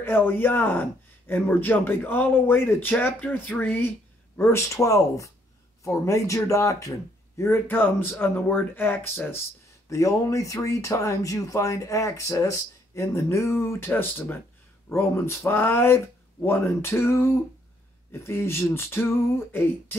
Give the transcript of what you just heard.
Elyon. And we're jumping all the way to chapter 3, verse 12 for major doctrine. Here it comes on the word access. The only three times you find access in the New Testament. Romans 5, 1 and 2, Ephesians 2, 18.